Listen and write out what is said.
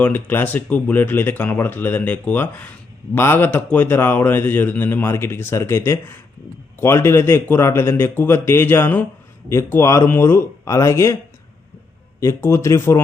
Classic బుల్లెట్లు అయితే కనబడట్లేదండి. ఎక్కువగా బాగా తక్కువ అయితే రావడం అయితే జరుగుతుందండి మార్కెట్కి. సరుకు అయితే క్వాలిటీలు అయితే ఎక్కువ రావట్లేదండి. ఎక్కువగా తేజాను ఎక్కువ ఆరుమూరు, అలాగే ఎక్కువ 341.